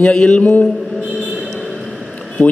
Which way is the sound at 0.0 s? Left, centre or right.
Centre.